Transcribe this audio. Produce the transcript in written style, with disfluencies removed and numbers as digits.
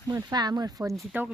มืดฟ้ามืดฝนสิตก.